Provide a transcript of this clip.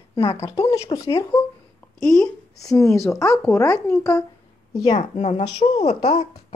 На картоночку сверху и снизу аккуратненько я наношу вот так.